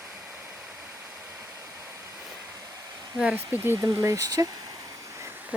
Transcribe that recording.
Зараз підійдемо ближче.